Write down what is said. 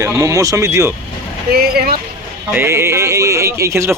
মৌসুমি দিও। এই খেজুরটা।